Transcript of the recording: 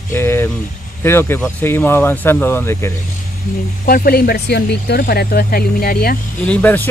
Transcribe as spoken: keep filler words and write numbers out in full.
Eh, creo que seguimos avanzando donde queremos. Bien. ¿Cuál fue la inversión, Víctor, para toda esta luminaria? Y la inversión